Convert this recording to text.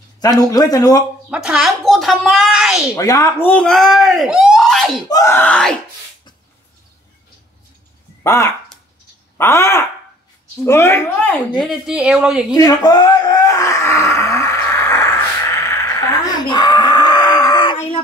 สนุกหรือไม่สนุก มาถามกูทำไม ก็อยากรู้ไง โอ้ย โอ้ย ป้า ป้า เอ้ย นี่จี้เอวเราอย่างนี้ จี้เอ้ย ป้าบิดทำไมล่ะ